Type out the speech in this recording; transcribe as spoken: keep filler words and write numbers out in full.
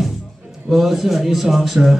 Well, it's our new song, so.